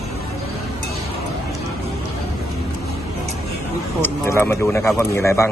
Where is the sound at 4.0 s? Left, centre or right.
Centre.